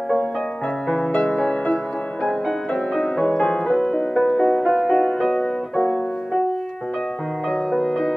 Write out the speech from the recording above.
(no speech)